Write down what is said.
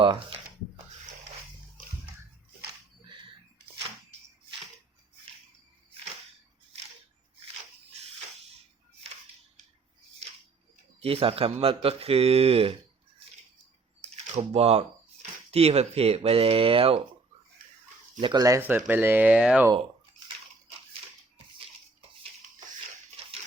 ที่สำคัญมากก็คือ ผมบอก ที่แฟนเพจไปแล้ว แล้วก็ไลฟ์สดไปแล้ว